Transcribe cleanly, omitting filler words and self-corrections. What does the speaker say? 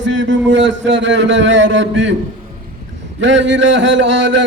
Nasibi müyesser eyle ya Rabbi. Ya İlahel Alem.